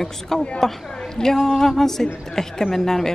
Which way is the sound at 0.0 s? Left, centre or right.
Centre.